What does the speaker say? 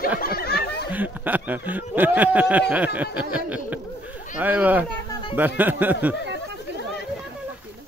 आइबा।